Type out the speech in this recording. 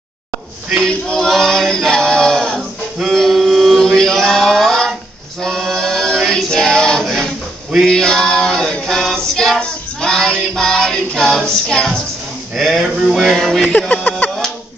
People want to know who we are, so we tell them we are the Cub Scouts, mighty, mighty Cub Scouts. Everywhere we go.